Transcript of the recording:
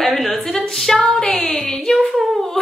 Er vi nået til den sjove del. Juhu!